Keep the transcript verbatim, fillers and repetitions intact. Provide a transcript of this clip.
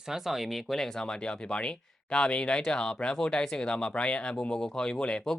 စွမ်းဆောင်ရည်မြင့်ကွင်းလယ်ကစားသမားတစ်ယောက်ဖြစ်ပါတယ်။ဒါအပြင် United ဟာ Brentford တိုက်စစ်ကစားသမား Bryan Mbeumo ကိုခေါ်ယူဖို့လည်းပုဂ္